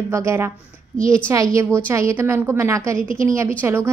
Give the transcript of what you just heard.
वगैरह, ये चाहिए वो चाहिए। तो मैं उनको मना कर रही थी कि नहीं अभी चलो घर।